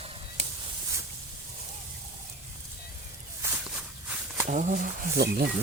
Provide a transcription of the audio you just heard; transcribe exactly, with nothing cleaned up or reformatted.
อ๋อลมแรง.